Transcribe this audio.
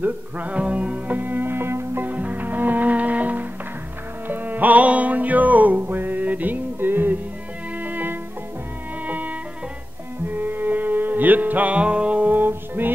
The crowd on your wedding day, you tossed me.